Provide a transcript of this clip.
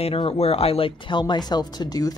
Where I like tell myself to do